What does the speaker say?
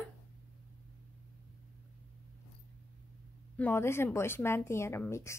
Mä otin sen pois, mä en tiedä miksi.